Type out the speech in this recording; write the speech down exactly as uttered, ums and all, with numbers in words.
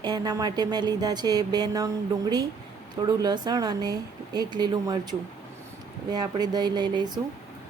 એના માટે મેં લીધા છે બે નંગ ડુંગળી, થોડું લસણ અને એક લીલું મરચું. હવે આપણે દહીં લઈ લઈશું.